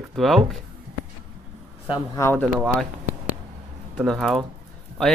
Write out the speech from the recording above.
Broke. Somehow, don't know why. Don't know how. Oh.